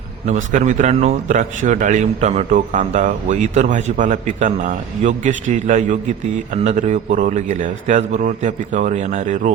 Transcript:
नमस्कार मित्रांनो, द्राक्ष, डाळिंब, टोमॅटो, कांदा व इतर भाजीपाला पिकांना योग्य स्टेजला योग्य ती अन्नद्रव्य पुरवले गेल्यास, त्याचबरोबर त्या पिकावर येणारे रोग.